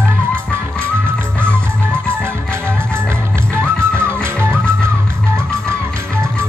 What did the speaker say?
(no speech)